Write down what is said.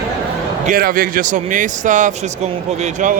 Giera wie, gdzie są miejsca, wszystko mu powiedziałem.